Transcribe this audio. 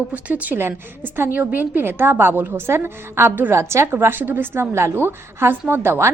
উপস্থিত ছিলেন স্থানীয় বিএনপি নেতা বাবুল হোসেন, আব্দুর রাজ্জাক, রাশিদুল ইসলাম লালু, হাসমত দেওয়ান।